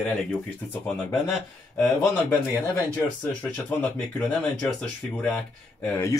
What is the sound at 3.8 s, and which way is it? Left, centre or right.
Speech, left.